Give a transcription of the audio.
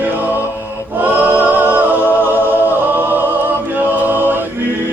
Пам'ять.